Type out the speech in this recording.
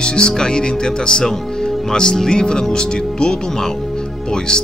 Deixes cair em tentação, mas livra-nos de todo o mal, pois